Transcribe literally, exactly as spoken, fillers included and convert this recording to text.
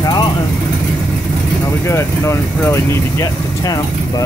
Out and now we good. Don't really need to get to temp, but.